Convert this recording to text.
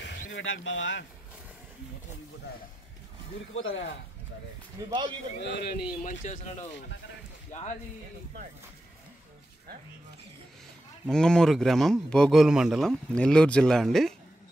ముంగమూరు గ్రామం, బోగోలు మండలం, నెల్లూరు జిల్లా అండి.